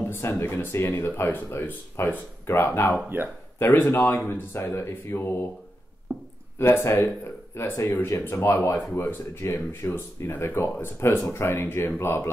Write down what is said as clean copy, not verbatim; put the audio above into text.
are going to see any of the posts that those posts go out. Now, there is an argument to say that if you're, let's say you're a gym. So my wife who works at a gym, she was, you know, they've got, it's a personal training gym, blah, blah.